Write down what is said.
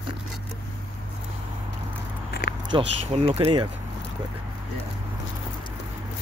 Josh, want to look in here? Quick. Yeah.